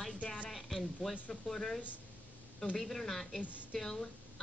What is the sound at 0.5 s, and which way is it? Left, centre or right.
A woman's voice, centre.